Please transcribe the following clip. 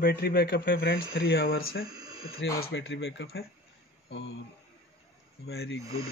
Battery backup है friends 3 hours है, 3 hours battery backup है और वेरी गुड।